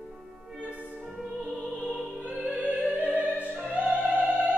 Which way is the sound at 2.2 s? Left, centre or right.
Right.